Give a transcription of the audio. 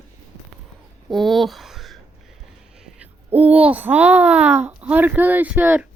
Oh. Oha arkadaşlar.